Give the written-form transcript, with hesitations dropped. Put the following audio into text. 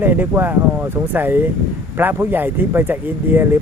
เลยนึกว่าอ๋อสงสัยพระผู้ใหญ่ที่ไปจากอินเดียหรือ